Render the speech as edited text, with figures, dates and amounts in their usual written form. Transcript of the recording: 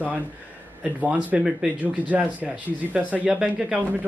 Advance payment पे, जो कि jazz cash, easy पैसा या बैंक अकाउंट में।